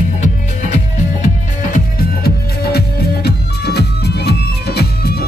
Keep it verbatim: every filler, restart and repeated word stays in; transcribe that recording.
(no speech)